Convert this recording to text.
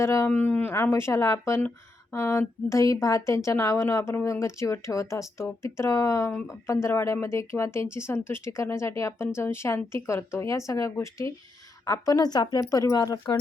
तर अमावास्येला आपण दही भात त्यांच्या नावानं आपण गच्चीवर ठेवत असतो. पित्र पंधरवाड्यामध्ये किंवा त्यांची संतुष्टी करण्यासाठी आपण जाऊन शांती करतो. ह्या सगळ्या गोष्टी आपणच आपल्या परिवाराकडं.